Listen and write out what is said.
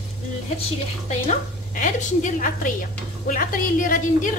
هادشي اللي حطينا عاد باش ندير العطريه، والعطريه اللي غادي ندير.